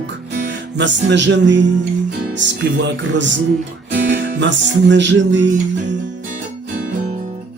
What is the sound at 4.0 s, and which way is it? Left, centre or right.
Music, right.